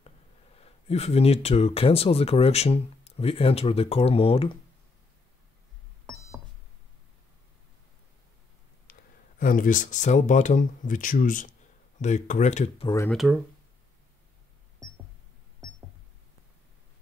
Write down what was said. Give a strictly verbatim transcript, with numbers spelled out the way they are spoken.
If we need to cancel the correction, we enter the core mode, and with sel button we choose the corrected parameter.